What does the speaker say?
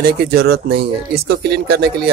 की ज़रूरत नहीं है। इसको क्लीन करने के लिए।